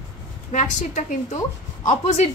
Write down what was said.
ব্যাকশিটটা কিন্তু অপোজিট।